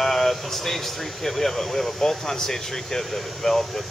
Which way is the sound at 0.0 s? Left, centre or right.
Centre.